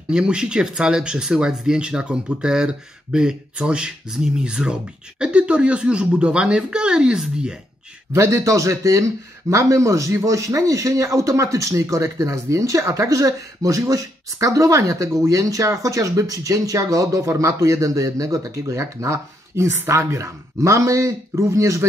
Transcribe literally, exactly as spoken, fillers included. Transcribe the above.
Nie musicie wcale przesyłać zdjęć na komputer, by coś z nimi zrobić. Edytor jest już wbudowany w galerii zdjęć. W edytorze tym mamy możliwość naniesienia automatycznej korekty na zdjęcie, a także możliwość skadrowania tego ujęcia, chociażby przycięcia go do formatu jeden do jednego, takiego jak na Instagram. Mamy również w